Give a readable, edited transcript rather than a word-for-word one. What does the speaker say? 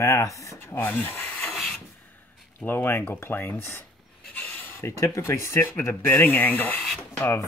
Math on low angle planes. They typically sit with a bedding angle of